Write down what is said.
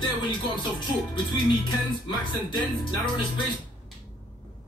There when he got himself chalked. Between me, Ken's, Max and Denz, now they're in a space.